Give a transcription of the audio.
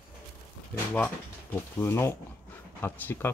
これは僕の8